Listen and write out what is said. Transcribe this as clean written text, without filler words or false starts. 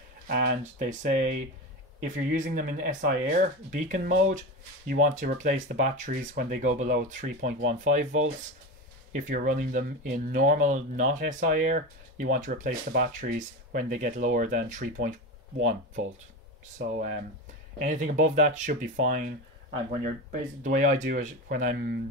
And they say if you're using them in SIAir beacon mode, you want to replace the batteries when they go below 3.15 volts. If you're running them in normal, not SIAir, you want to replace the batteries when they get lower than 3.1 volt. So anything above that should be fine. And when you're the way I do it, when I'm